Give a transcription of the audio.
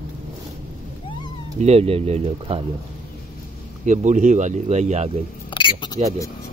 ले ले ले लो, खा लो। ये बूढ़ी वाली वही आ गई, यह देखो।